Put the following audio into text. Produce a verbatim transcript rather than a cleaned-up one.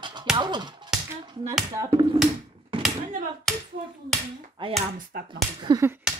Yavrum. Bunlar daha doldur. Anne bak tut hortumunu. Ayağımı ıslatma kızım.